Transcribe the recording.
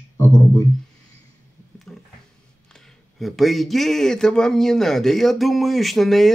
Попробуй. По идее, это вам не надо. Я думаю, что на